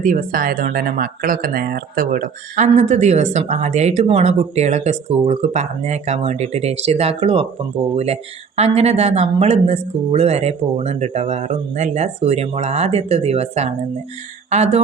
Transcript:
ദിവസമായതുകൊണ്ട് തന്നെ മക്കളൊക്കെ നേരത്തെ വിടും. അന്നത്തെ ദിവസം ആദ്യമായിട്ട് പോണ കുട്ടികളൊക്കെ സ്കൂൾക്ക് പറഞ്ഞേക്കാൻ വേണ്ടിയിട്ട് രക്ഷിതാക്കളും ഒപ്പം പോകൂലേ. അങ്ങനെ ദാ നമ്മളിന്ന് സ്കൂൾ വരെ പോകണുണ്ട് കേട്ടോ. വേറെ ഒന്നല്ല, സൂര്യമോൾ ആദ്യത്തെ ദിവസമാണെന്ന്.